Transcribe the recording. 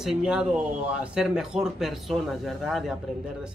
Enseñado a ser mejor personas, ¿verdad? De aprender de